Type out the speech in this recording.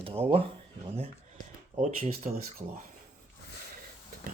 Дрова, і вони очистили скло. Тепер